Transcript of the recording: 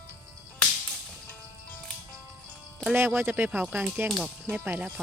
ตอนแรกว่าจะไปเผากลางแจ้งบอกไม่ไปแล้วเผา